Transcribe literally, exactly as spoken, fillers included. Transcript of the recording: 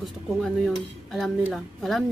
Gusto kong ano yun, alam nila. Alam.